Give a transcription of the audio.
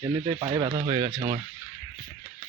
এমনিতেই পায়ে ব্যথা হয়ে গেছে আমার।